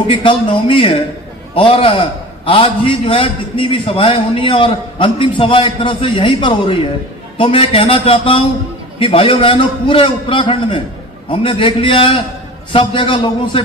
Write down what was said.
क्योंकि कल नवमी है और आज ही जो है जितनी भी सभाएं होनी है और अंतिम सभा एक तरह से यहीं पर हो रही है। तो मैं कहना चाहता हूं कि भाइयों बहनों, पूरे उत्तराखंड में हमने देख लिया है, सब जगह लोगों से।